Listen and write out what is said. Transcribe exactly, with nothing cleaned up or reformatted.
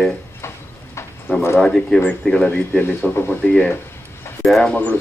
ನಮ್ಮ ರಾಜಕೀಯ ವ್ಯಕ್ತಿಗಳ ರೀತಿಯಲ್ಲಿ ಸ್ವಲ್ಪ ಮಟ್ಟಿಗೆ ವ್ಯಾಯಾಮಗಳು.